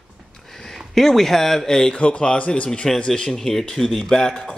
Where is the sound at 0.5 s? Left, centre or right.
Centre.